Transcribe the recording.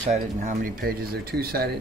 Sided and how many pages are two-sided.